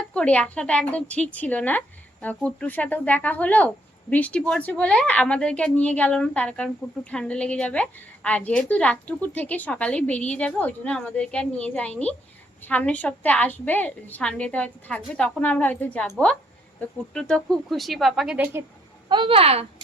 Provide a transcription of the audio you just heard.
করে আসাটা একদম ঠিক ছিল না। কুট্টুর সাথেও দেখা হলো, বৃষ্টি পড়ছে বলে আমাদেরকে আর নিয়ে গেল না, তার কারণ কুট্টু ঠান্ডা লেগে যাবে। আর যেহেতু রাতটুকু থেকে সকালেই বেরিয়ে যাবে, ওই জন্য আমাদেরকে আর নিয়ে যায়নি। সামনের সপ্তাহে আসবে, সানডেতে হয়তো থাকবে, তখন আমরা হয়তো যাব। তো কুট্টু তো খুব খুশি পাপাকে দেখে। ও বাবা।